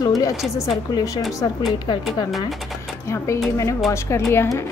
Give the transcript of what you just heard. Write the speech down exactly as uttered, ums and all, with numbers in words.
Slowly अच्छे से circulation circulate करके करना है। यहाँ पे ये मैंने वॉश कर लिया है।